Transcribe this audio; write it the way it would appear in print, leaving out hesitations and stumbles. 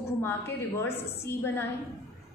घुमा के रिवर्स सी बनाएं।